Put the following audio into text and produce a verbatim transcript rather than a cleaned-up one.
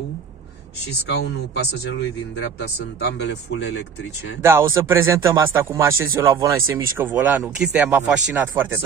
Și scaunul pasagerului din dreapta sunt ambele full electrice. Da, o să prezentăm asta, cum așez eu la volan și se mișcă volanul. Chestia aia m-a fascinat foarte tare.